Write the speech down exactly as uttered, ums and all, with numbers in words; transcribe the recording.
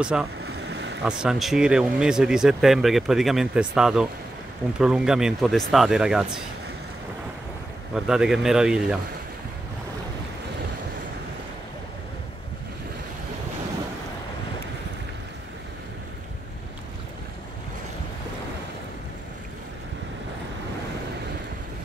A sancire un mese di settembre che praticamente è stato un prolungamento d'estate, ragazzi. Guardate che meraviglia.